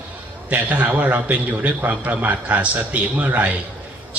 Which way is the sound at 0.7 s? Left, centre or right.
Right.